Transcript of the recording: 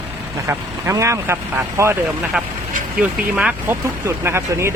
นะครับงามๆครับปากข้อเดิมนะครับ QC Mark ครบทุกจุดนะครับ ตัวนี้